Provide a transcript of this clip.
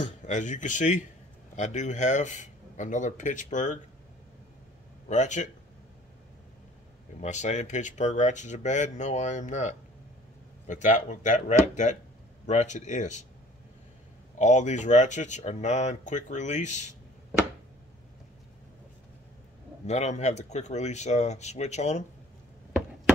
As you can see, I do have another Pittsburgh ratchet. Am I saying Pittsburgh ratchets are bad? No, I am not. But that ratchet is. All these ratchets are non-quick release. None of them have the quick release switch on them.